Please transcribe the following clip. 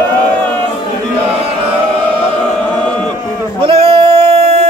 بولے۔